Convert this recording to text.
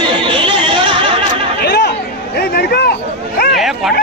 ఏ.